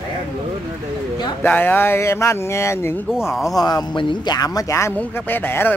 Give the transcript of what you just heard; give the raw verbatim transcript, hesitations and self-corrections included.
Trời ơi, em nói anh nghe, những cứu hộ mà những trạm á chả ai muốn các bé đẻ đâu.